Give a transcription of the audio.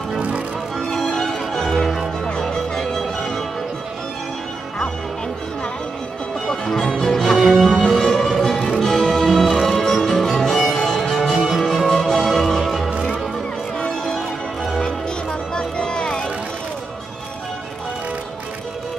เอาแองจี้มาแล้ว แองจี้มองกล้องด้วยแองจี้